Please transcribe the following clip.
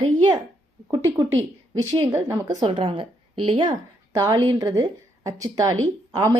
நிறைய குட்டி குட்டி விஷயங்கள் நமக்கு சொல்கிறாங்க இல்லையா? தாலின்றது அச்சுத்தாலி, ஆமை.